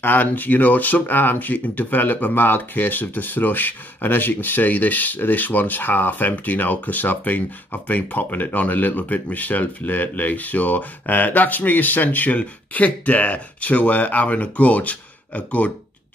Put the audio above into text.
And, you know, sometimes you can develop a mild case of the thrush. And as you can see, this one's half empty now because I've been popping it on a little bit myself lately. So that's my essential kit there to having a good